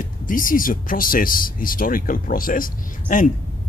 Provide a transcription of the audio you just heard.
This is a process, historical process, and